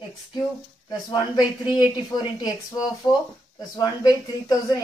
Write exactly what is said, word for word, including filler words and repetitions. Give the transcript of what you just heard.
X cube plus one by three eighty-four into x power four plus one by three thousand.